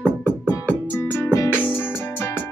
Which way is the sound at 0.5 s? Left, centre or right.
Left.